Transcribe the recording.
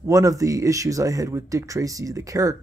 One of the issues I had with Dick Tracy, the character,